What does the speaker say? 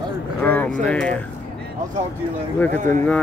Oh man. I'll talk to you later. Look at the nice.